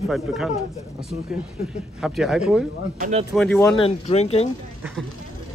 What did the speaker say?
Weit bekannt. Achso, okay. Habt ihr Alkohol? Under 21 and drinking?